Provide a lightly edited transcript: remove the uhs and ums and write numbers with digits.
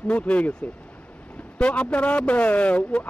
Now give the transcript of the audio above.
Smooth হয়ে গেছে। তো আপনারা